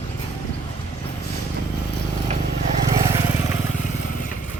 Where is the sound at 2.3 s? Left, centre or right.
Right.